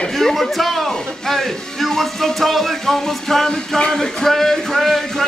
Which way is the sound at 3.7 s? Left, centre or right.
Centre.